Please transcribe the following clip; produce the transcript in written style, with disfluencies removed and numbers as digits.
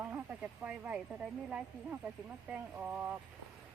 เฮาก็จะปล่อยไว้ ตัวใดมีหลายกิ่งเฮาก็สิมาแต่งออก